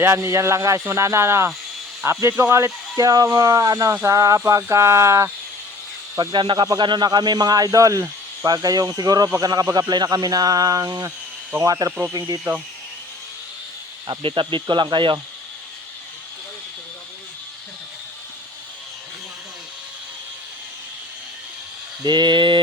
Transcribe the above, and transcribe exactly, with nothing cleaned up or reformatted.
Yan, yan lang guys muna na, ano. Update ko ulit kayo ano sa pagka pagka nakapag ano na kami mga idol. Pagka yung siguro pagka nakapag-apply na kami ng pang waterproofing dito. Update update ko lang kayo. Di.